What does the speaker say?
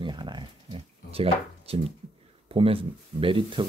중에 하나예요. 예. 제가 지금 보면서 메리트가.